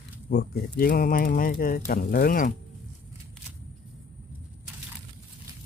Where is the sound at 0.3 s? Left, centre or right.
Left.